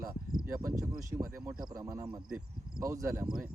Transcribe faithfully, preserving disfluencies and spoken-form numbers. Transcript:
या पंचक्रोशीमध्ये मोठ्या प्रमाणामध्ये पाऊस झाल्यामुळे.